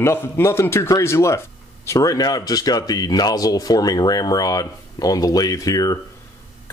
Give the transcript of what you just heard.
Nothing too crazy left. So right now I've just got the nozzle forming ramrod on the lathe here.